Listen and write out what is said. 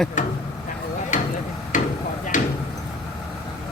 ช่างบอกว่าตัดเลยถอดยาง